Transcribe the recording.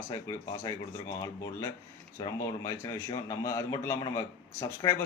Pass ஆகி கொடுத்துருக்கோம் all போர்டில். ஸோ ரொம்ப ஒரு மகிழ்ச்சியான விஷயம். நம்ம அது மட்டும் இல்லாமல் நம்ம சப்ஸ்கிரைபர்ஸ்.